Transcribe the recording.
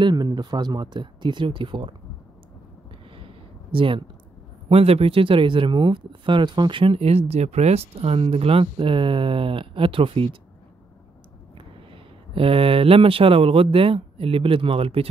من الافراز مالته T3 و T4. زين، when the pituitary is removed، thyroid function is depressed and the gland atrophied. لما شالوا الغدة اللي بالدماغ.